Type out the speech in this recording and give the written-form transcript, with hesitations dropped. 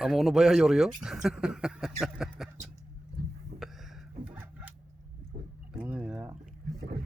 Ama onu bayağı yoruyor. Bu ne ya?